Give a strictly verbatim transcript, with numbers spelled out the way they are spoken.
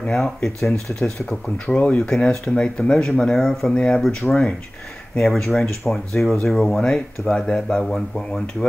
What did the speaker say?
Now it's in statistical control. You can estimate the measurement error from the average range. The average range is zero point zero zero one eight. Divide that by one point one two eight.